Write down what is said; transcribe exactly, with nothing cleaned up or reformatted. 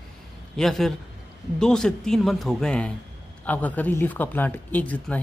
या फिर दो से तीन मंथ हो गए हैं, आपका करी लीफ का प्लांट एक जितना।